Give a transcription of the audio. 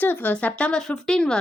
September 15.